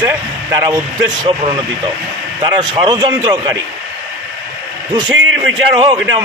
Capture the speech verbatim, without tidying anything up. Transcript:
তারা উদ্দেশ্য প্রণোদিত, তারা ষড়যন্ত্রকারী। দোষীর বিচার হোক, এটা।